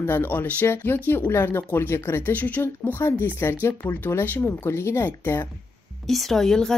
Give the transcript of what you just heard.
Olishi yoki ularni qo'lga kiritish uchun muhandislarga pul to'lashi mumkinligini aytdi. Isroil.